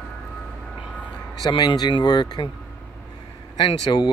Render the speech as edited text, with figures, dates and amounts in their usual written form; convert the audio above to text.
Some engine working, and so